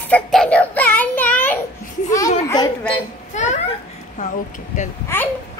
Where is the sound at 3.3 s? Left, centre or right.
Left.